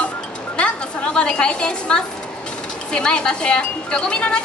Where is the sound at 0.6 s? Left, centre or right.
Left.